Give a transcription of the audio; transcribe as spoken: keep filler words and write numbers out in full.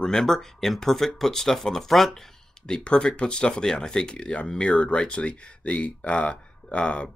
Remember, imperfect puts stuff on the front, the perfect puts stuff on the end. I think I'm mirrored, right? So the, the uh, uh,